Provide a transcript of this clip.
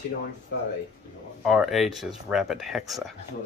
RH is Rapid Hexa.